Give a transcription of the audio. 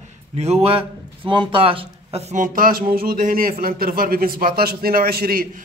اللي هو 18. ال 18 موجودة هنا في ال intervalle بين 17 و 22.